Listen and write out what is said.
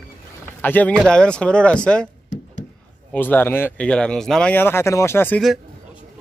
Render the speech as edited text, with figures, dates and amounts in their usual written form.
Aka, bunga доверенность qilib beraverasiz, o'zlarini egalarini o'zi. Namanganni qaytini mashinasi edi.